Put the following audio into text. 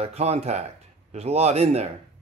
contact. There's a lot in there.